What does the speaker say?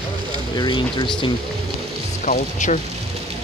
Very interesting sculpture.